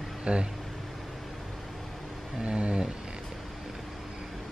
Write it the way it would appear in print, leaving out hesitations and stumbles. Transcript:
Đây.